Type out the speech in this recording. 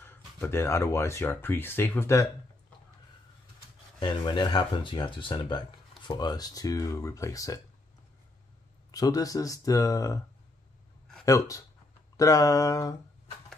But then otherwise you are pretty safe with that. And when that happens, you have to send it back for us to replace it. So this is the hilt. Ta-da!